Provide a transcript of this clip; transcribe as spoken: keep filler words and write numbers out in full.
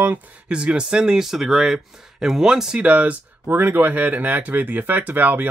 He's going to send these to the grave, and once he does, we're going to go ahead and activate the effect of Albion.